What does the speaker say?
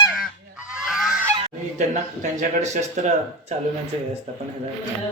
आणि त्यांना त्यांच्याकडे शस्त्र चालवण्याचे हे असतं, पण ह्याला.